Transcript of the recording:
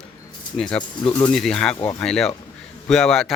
นี่ครับ รุ่นนี้สิหักออกให้แล้ว เพื่อว่าถ้า